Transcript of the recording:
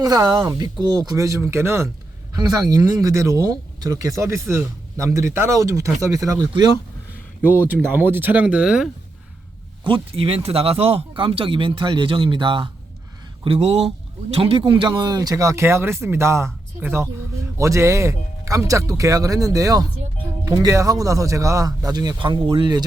항상 믿고 구매해주신 분께는 항상 있는 그대로 저렇게 서비스, 남들이 따라오지 못할 서비스를 하고 있고요. 요 지금 나머지 차량들 곧 이벤트 나가서 깜짝 이벤트 할 예정입니다. 그리고 정비 공장을 제가 계약을 했습니다. 그래서 어제 깜짝 또 계약을 했는데요. 본계약하고 나서 제가 나중에 광고 올릴 예정.